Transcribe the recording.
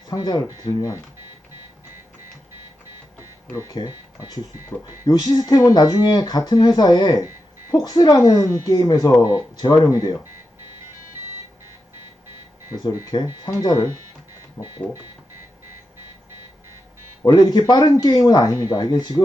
상자를 이렇게 들면 이렇게 맞출 수 있고요. 이 시스템은 나중에 같은 회사에 폭스라는 게임에서 재활용이 돼요. 그래서 이렇게 상자를 먹고, 원래 이렇게 빠른 게임은 아닙니다. 이게 지금.